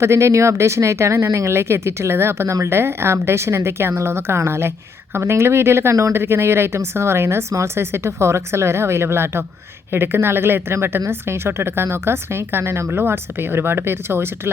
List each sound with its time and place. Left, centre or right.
0.0 s speech: right
2.7 s speech: right
6.1 s a woman's voice: right